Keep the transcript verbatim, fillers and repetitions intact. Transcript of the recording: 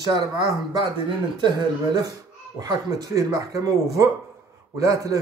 معاهم بعد لين انتهى الملف وحكمت فيه المحكمة وفوق ولا.